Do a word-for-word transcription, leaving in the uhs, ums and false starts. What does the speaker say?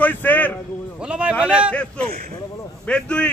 कोई शेर। बोलो भाई, बोलो। साढ़े छह सौ। बेदुई।